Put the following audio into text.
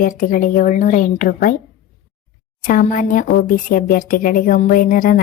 ಅಭ್ಯರ್ಥಿಗಳಿಗೆ 708 ರೂಪಾಯಿ, ಸಾಮಾನ್ಯ OBC ಅಭ್ಯರ್ಥಿಗಳಿಗೆ 900.